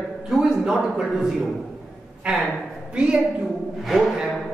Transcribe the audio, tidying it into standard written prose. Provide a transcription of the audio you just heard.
Q is not equal to 0 and P and Q both have